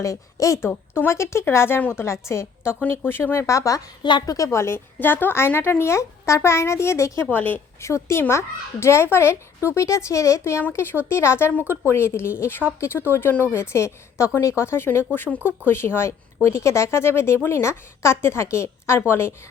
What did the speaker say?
এই তো তোমাকে ঠিক রাজার মতো লাগছে। তখনই কুসুমের বাবা লাট্টুকে বলে, যা তো আয়নাটা নিয়ে আয়। তারপর আয়না দিয়ে দেখে বলে, সত্যি মা, ড্রাইভারের টুপিটা ছেড়ে তুই আমাকে সত্যি রাজার মুকুট পরিয়ে দিলি, এই সব কিছু তোর জন্য হয়েছে। তখন এই কথা শুনে কুসুম খুব খুশি হয়। ওইদিকে দেখা যাবে দেবলীনা কাঁদতে থাকে আর বলে,